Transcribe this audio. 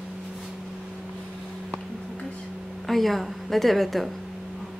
Can you focus? Ah yeah, like that better.